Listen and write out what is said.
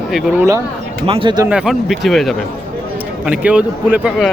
এই গরুগুলা মাংসের জন্য এখন বিক্রি হয়ে যাবে, মানে কেউ পুলে।